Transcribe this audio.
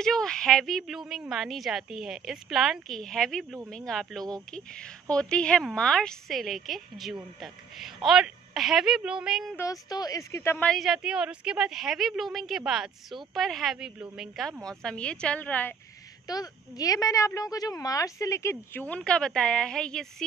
जो heavy blooming मानी जाती है इस प्लांट की, हैवी ब्लूमिंग आप लोगों की होती है मार्च से लेके जून तक। और हैवी ब्लूमिंग दोस्तों इसकी तब मानी जाती है, और उसके बाद हैवी ब्लूमिंग के बाद super heavy blooming का मौसम ये चल रहा है। तो ये मैंने आप लोगों को जो मार्च से लेके जून का बताया है, ये।